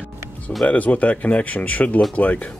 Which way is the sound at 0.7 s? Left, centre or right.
Left.